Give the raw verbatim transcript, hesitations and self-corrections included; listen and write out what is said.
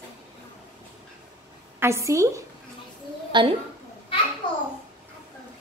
I see. Ấn. Apple.